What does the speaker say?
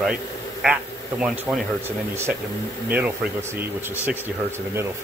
Right, at the 120 hertz, and then you set your middle frequency, which is 60 hertz in the middle.